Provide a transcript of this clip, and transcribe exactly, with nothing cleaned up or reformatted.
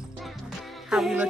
How we look.